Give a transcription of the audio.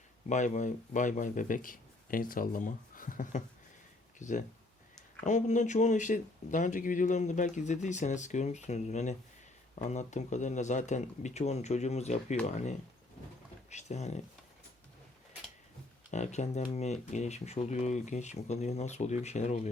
Bay bay bay bay bebek. El sallama. Güzel. Ama bunların çoğunu işte daha önceki videolarımda belki izlediyseniz görmüşsünüzdür. Hani anlattığım kadarıyla zaten birçoğunu çocuğumuz yapıyor. Hani işte hani erkenden mi gelişmiş oluyor, geç mi kalıyor, nasıl oluyor, bir şeyler oluyor.